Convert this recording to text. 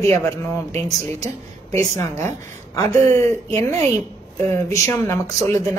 வரணும் அப்படின்னு சொல்லிட்டு பேசினாங்க. அது என்ன விஷயம் நமக்கு சொல்லுதுன்னா,